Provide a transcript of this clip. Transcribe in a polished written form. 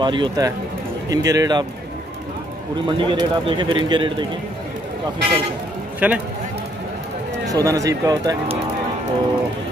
होता है। इनके रेट आप पूरी मंडी के रेट आप देखें, फिर इनके रेट देखें, काफ़ी फ़र्क है। चलें, सौदा नसीब का होता है। तो।